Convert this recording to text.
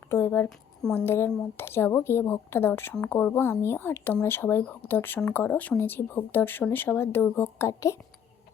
তো এবার মন্দিরের মধ্যে যাব, গিয়ে ভোগটা দর্শন করব আমিও, আর তোমরা সবাই ভোগ দর্শন করো। শুনেছি ভোগ দর্শনে সবার দুর্ভোগ কাটে।